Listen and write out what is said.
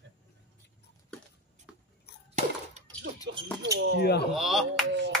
Iya.